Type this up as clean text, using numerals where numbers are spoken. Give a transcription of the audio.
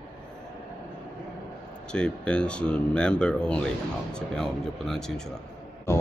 这边是 Member Only，好，这边我们就不能进去了。